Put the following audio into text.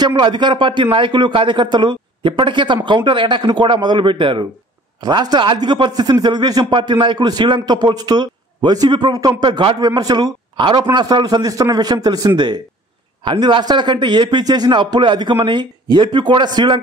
విషయంలో అధికార పార్టీ నాయకులు, కార్యకర్తలు ఇప్పటికే తమ కౌంటర్ అటాక్ ను కూడా మొదలుపెట్టారు. రాష్ట్ర ఆర్థిక పరిస్థితిని తెలుగుదేశం పార్టీ నాయకులు శ్రీలంకతో పోల్చుతూ వైసీపీ ప్రభుత్వంపై ఘాటు విమర్శలు, ఆరోపణాస్త్రాలు సంధిస్తున్న విషయం తెలిసిందే. అన్ని రాష్ట్రాల కంటే ఏపీ చేసిన అప్పులే అధికమని, ఏపీ కూడా శ్రీలంక